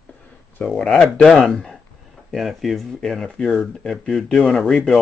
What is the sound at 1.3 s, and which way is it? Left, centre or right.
Speech, centre.